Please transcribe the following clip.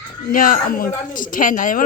Yog mus rhe ntawd.